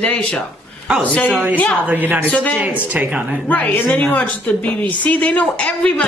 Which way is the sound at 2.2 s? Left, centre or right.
Left.